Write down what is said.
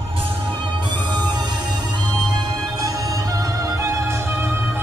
(no speech)